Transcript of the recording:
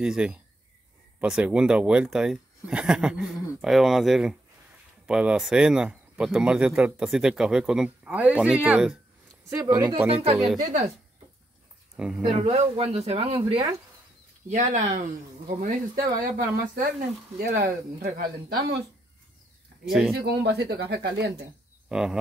Dice, para segunda vuelta ahí. Ahí van a hacer para la cena, para tomarse otra tacita de café con un panito de eso. Sí, pero ahorita están calientitas. Pero luego cuando se van a enfriar, ya la, como dice usted, vaya para más tarde, ya la recalentamos. Y ahí sí con un vasito de café caliente. Ajá.